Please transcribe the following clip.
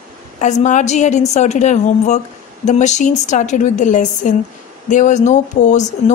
As Margie had inserted her homework, the machine started with the lesson. There was no pause, no.